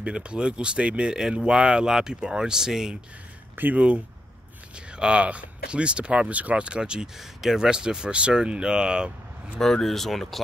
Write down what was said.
Been a political statement, and why a lot of people aren't seeing people, police departments across the country get arrested for certain murders on the